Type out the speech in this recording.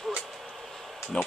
No.